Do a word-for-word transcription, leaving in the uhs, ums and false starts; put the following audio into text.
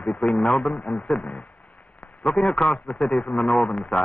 Between Melbourne and Sydney. Looking across the city from the northern side,